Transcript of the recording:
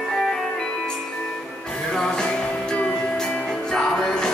Teraz i tu zależy.